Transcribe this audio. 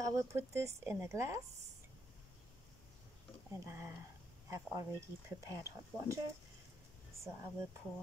I will put this in a glass, and I have already prepared hot water, so I will pour.